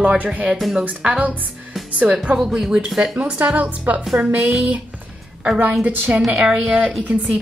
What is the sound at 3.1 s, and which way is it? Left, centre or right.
Speech, right.